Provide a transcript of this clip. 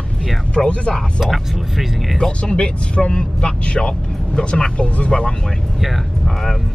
Yeah. Froze his arse off. Absolutely freezing it is. Got some bits from that shop. Got some apples as well, haven't we? Yeah.